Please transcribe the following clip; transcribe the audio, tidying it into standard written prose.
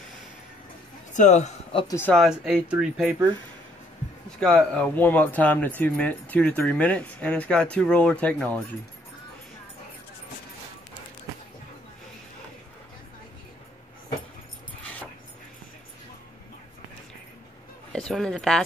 It's a up to size A3 paper. It's got a warm-up time to 2 to 3 minutes, and it's got two roller technology. It's one of the fastest.